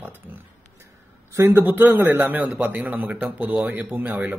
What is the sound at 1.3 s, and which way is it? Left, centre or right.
A man's voice, right.